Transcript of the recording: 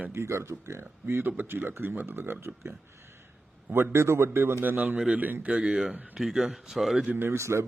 کی کر چکے آ؟ 20 توں 25 لکھ دی مدد کر چکے آ۔ وڈے توں وڈے بندیاں نال میرے لنک ہیگے آ، ٹھیک ہے۔ سارے جنے وی سیلیب۔